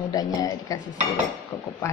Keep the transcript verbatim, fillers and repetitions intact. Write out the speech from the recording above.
Mudanya dikasih sirup coco.